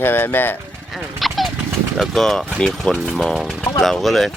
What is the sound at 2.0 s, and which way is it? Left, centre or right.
Speech, centre.